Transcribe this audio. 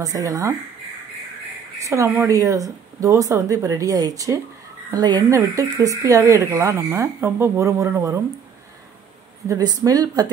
செய்யலாம். ஸோ நம்மளுடைய தோசை வந்து இப்போ ரெடி ஆயிடுச்சு. நல்லா எண்ணெய் விட்டு கிறிஸ்பியாகவே எடுக்கலாம். நம்ம ரொம்ப மொறுமொறுன்னு வரும். இதோடைய ஸ்மெல்.